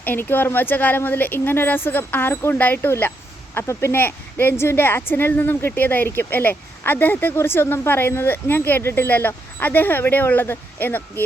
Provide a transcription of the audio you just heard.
എനിക്ക് ഓർമ്മ വെച്ച കാലം മുതൽ ഇങ്ങനൊരു അസുഖം ആർക്കും ഉണ്ടായിട്ടുമില്ല. അപ്പം പിന്നെ രഞ്ജുവിന്റെ അച്ഛനിൽ നിന്നും കിട്ടിയതായിരിക്കും അല്ലേ? അദ്ദേഹത്തെക്കുറിച്ചൊന്നും പറയുന്നത് ഞാൻ കേട്ടിട്ടില്ലല്ലോ. അദ്ദേഹം എവിടെയാണ് ഉള്ളത് എന്നും.